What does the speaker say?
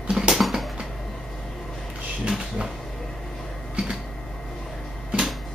Jesus.